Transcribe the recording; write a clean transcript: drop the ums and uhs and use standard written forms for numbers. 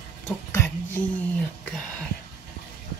Cocadinha, cara.